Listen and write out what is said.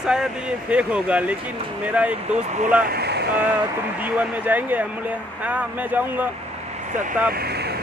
शायद ये फेक होगा, लेकिन मेरा एक दोस्त बोला तुम D1 में जाएंगे? हम बोले हाँ मैं जाऊंगा। तब।